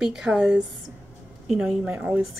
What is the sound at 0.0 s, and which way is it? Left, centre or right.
A woman's voice, centre.